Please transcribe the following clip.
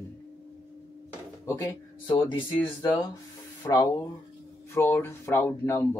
Okay, so this is the Froude number.